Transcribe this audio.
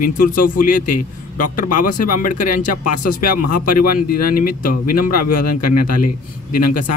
विंचूर चौफुली येथे डॉक्टर बाबासाहेब आंबेडकर यांच्या 65व्या महापरिनिर्वाण दिनानिमित्त विनम्र अभिवादन करण्यात आले. दिनांक 6.